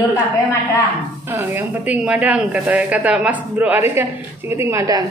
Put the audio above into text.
Kabeh madang. Yang penting madang, kata Mas Bro Aris kan, yang penting madang.